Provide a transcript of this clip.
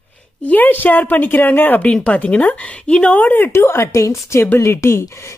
ஏன் ஷேர் பண்ணிக்கிறாங்க அப்படின்னு பார்த்தீங்கன்னா, in order to attain stability.